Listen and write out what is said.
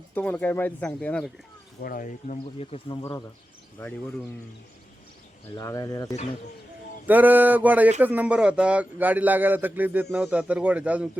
तुम्हाला काय माहिती सांगता येणार का? घोडा एक नंबर, एकच नंबर होता. गाडी वडून लागायला येत नव्हता. तर घोडा एकच नंबर होता, गाडी लागायला तकलीफ देत नव्हता. तर घोड्याची अजून.